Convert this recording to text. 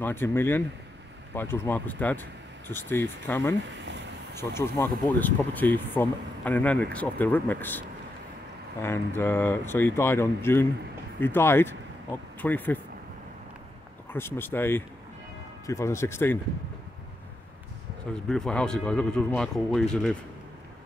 19 million by George Michael's dad to Steve Cameron. So George Michael bought this property from Annie Lennox of the Eurythmics. And so he died on 25th Christmas Day 2016. So this beautiful house, you guys. Look at George Michael where he used to live.